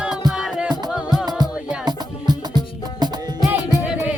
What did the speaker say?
তোমার হইয়াছি এই ভেবে।